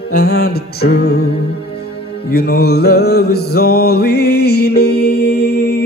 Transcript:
And the truth, you know love is all we need.